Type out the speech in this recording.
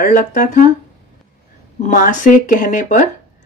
लगता था। माँ से कहने पर।